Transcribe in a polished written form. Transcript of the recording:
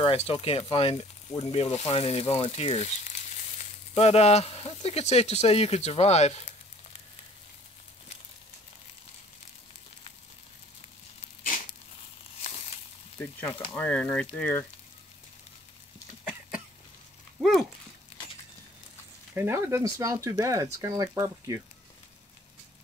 I still can't find, wouldn't be able to find any volunteers. But I think it's safe to say you could survive. Big chunk of iron right there. Woo! Okay, now it doesn't smell too bad. It's kind of like barbecue.